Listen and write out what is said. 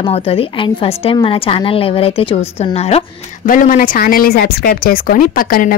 అవుతుంది. And first time మన channel ఎవరైతే చూస్తున్నారో వాళ్ళు మన ఛానల్ని సబ్స్క్రైబ్ చేసుకొని పక్కనున్న